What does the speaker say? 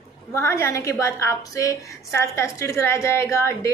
वहाँ जाने के बाद आपसे सेल्फ टेस्टेड कराया जाएगा।